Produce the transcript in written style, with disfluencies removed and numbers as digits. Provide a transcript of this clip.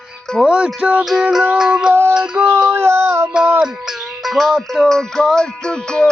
পোস্ত বিলু গো আমার কত কষ্ট।